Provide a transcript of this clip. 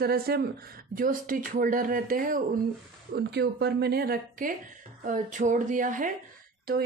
तरह से जो स्टिच होल्डर रहते हैं उनके ऊपर मैंने रख के छोड़ दिया है। तो।